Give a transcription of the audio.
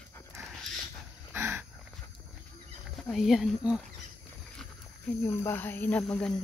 Ayan, oh. Yan yung bahay na maganda.